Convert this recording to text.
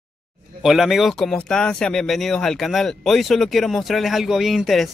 Hola amigos, ¿cómo están? Sean bienvenidos al canal. Hoy solo quiero mostrarles algo bien interesante.